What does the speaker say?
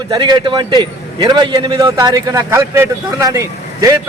జరిగేటువంటి 28వ తారీఖున కలెక్టరేట్ ధర్నాని.